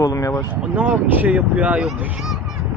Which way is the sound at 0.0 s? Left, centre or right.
Left.